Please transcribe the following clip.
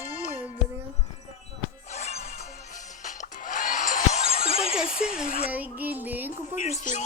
Niye öldürüyor? Kupa kasıyoruz yani, girdiğin kupa kasıyoruz.